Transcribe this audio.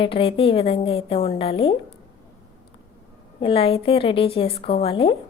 అయితే ఈ విధంగా అయితే ఉండాలి. ఇలా అయితే రెడీ చేసుకోవాలి.